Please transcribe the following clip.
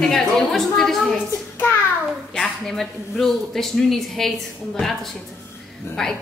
Kijk uit jongens, dit is heet. Het is koud. Ja, nee, maar ik bedoel, het is nu niet heet om eraan te zitten. Nee. Maar ik